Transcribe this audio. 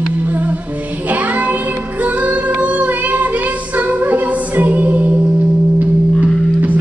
Yeah, you gonna wear this on your sleeve.